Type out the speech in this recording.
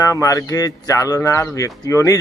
માર્ગે ચાલનાર વ્યક્તિઓની.